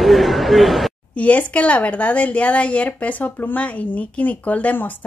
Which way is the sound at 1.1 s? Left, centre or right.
Left.